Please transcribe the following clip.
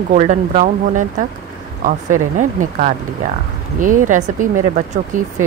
Golden brown होने तक और फिर इन्हें निकाल लिया। ये रेसिपी मेरे बच्चों की।